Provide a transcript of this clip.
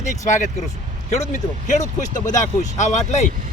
હાર્દિક સ્વાગત કરું છું. ખેડૂત મિત્રો, ખેડૂત ખુશ તો બધા ખુશ. આ વાત લઈ.